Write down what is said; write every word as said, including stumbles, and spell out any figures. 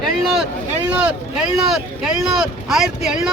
எழுநூறு எழுநூறு எழுநூறு எழுநூறு ஆயிரத்தி எழுநூறு.